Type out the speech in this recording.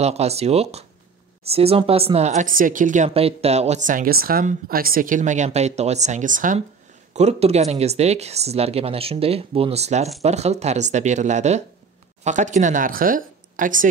Aloqasi yo'q. Season Passni aksiya kelgan paytda ochsangiz ham, aksiya kelmagan paytda ochsangiz ham, ko'rib turganingizdek, sizlarga mana shunday bonuslar bir xil tarzda beriladi. Faqatgina narxi aksiya.